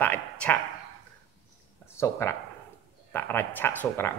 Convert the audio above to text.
តឆៈសុក្រៈ តរច្ឆសុក្រៈ។